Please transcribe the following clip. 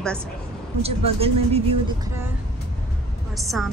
बस मुझे बगल में भी व्यू दिख रहा है और सामने।